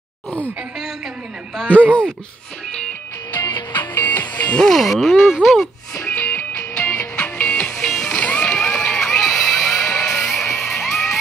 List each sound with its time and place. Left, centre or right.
1.7 s speech: left
3.3 s music: left
4.6 s speech: centre
6.1 s music: left
7.0 s music: left
7.7 s music: centre
8.1 s music: left
9.2 s a sound: centre
10.0 s music: centre